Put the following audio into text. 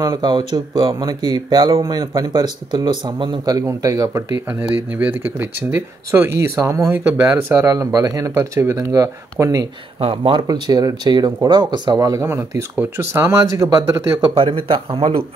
కావచ్చు, మనకి పేలవమైన పని పరిస్థితుల్లో సంబంధం కలిగి ఉంటాయి కాబట్టి అనేది నివేదిక ఇక్కడ ఇచ్చింది. సో ఈ సామూహిక బేరసారాలను బలహీనపరిచే విధంగా కొన్ని మార్పులు చేయడం కూడా ఒక సవాలుగా మనం తీసుకోవచ్చు. సామాజిక భద్రత యొక్క పరిమిత అమలు.